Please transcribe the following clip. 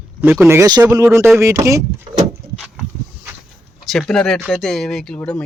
మీకు నెగోషియబుల్ కూడా ఉంటాయి వీటికి. చెప్పిన రేట్కి అయితే ఏ వెహికల్ కూడా.